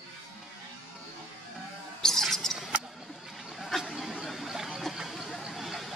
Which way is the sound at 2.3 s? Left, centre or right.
Centre.